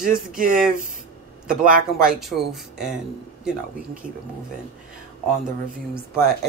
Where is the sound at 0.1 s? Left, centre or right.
Right.